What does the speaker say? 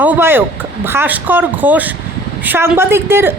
আহ্বায়ক ভাস্কর ঘোষ সাংবাদিকদের।